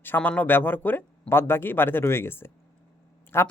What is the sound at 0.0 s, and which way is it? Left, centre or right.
Speech, left.